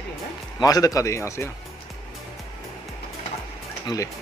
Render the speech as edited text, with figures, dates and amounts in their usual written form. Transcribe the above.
वहाँ से धक्का दे, यहाँ से ना ले।